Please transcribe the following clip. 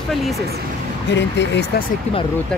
Felices. Gerente, esta séptima ruta